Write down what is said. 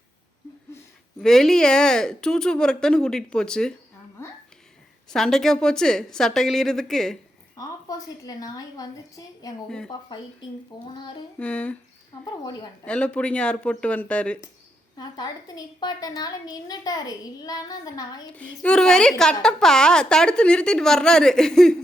வெளியே சூச்சு போறதுக்கு தானே கூட்டிகிட்டு போச்சு. ஆமா. சண்டைக்கா போச்சு சட்டை கிழியறதுக்கு. ஆப்போசிட்ல நாய் வந்துச்சு, எங்க ஊப்பா ஃபைட்டிங் போனாரு. அப்புறம் ஓடி வந்துட்டாரு. எல்லாம் பிடிங்க ஆறு போட்டு வந்துட்டாரு. நான் தடுத்து நிப்பாட்டனால நின்னுட்டாரு. இல்லன்னா அந்த நாயை பீஸ். இவர் வெறிய கட்டப்பா தடுத்து நிறுத்திட்டு வர்றாரு.